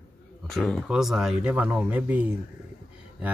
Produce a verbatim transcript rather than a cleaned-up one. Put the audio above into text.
Okay? True. Because uh, you never know, maybe.